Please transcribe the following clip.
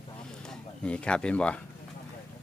นี่ครับเห็นบ่